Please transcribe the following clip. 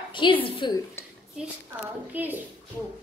Kids food. These are kids food.